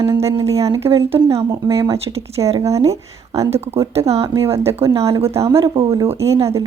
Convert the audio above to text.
ఆనంద నిలయానికి వెళ్తున్నాము. మేము అచ్చటికి చేరగానే అందుకు గుర్తుగా మీ వద్దకు 4 తామర పువ్వులు ఈ నదిలో.